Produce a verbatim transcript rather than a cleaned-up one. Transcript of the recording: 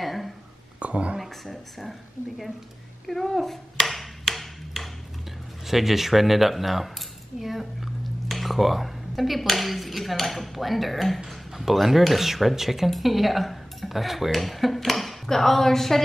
And Cool. Mix it, so it'll be good. Get off. So you're just shredding it up now. Yep. Cool. Some people use even like a blender. A blender to shred chicken? Yeah. That's weird. Got all our shredded